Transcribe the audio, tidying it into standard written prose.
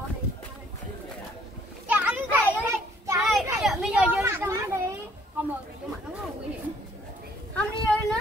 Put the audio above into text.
Chậm thì bây giờ vô trong nó đi. Không rồi, vô mạnh nó rất là nguy hiểm. Không đi vô.